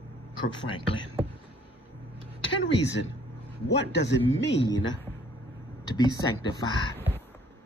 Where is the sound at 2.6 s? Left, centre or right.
Left.